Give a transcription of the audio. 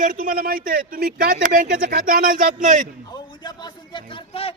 तुम्हाला माहित आहे, तुम्ही का त्या बँकेचं खातं आणायला जात नाहीत? उद्यापासून ते करतायत.